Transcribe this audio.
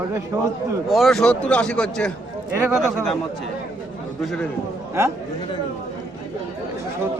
বড় 70-80 করছে। এটা কত দাম হচ্ছে? 200 টাকা। হ্যাঁ। 70।